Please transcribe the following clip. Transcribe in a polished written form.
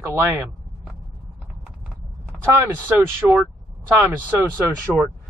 A lamb. Time is so short. Time is so, so short.